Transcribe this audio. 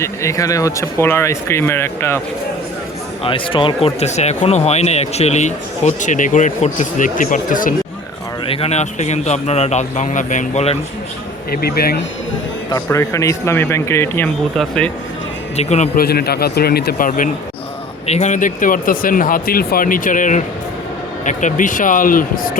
এখানে হচ্ছে পোলার আইসক্রিমের একটা স্টল করতেছে, এখনও হয় নাই অ্যাকচুয়ালি, হচ্ছে, ডেকোরেট করতেছে, দেখতে পারতেছেন। আর এখানে আসলে কিন্তু আপনারা ডাচ বাংলা ব্যাংক বলেন, এবি ব্যাংক, তারপরে এখানে ইসলামী ব্যাংকের এটিএম বুথ আছে, যে কোনো প্রয়োজনে টাকা তুলে নিতে পারবেন। এখানে দেখতে পারতেছেন হাতিল ফার্নিচারের একটা বিশাল।